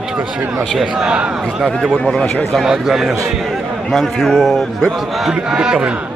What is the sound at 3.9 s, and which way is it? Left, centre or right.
A man's voice, centre.